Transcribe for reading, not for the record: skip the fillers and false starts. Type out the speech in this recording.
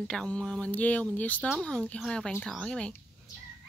Trồng mình gieo sớm hơn cây hoa vạn thọ các bạn.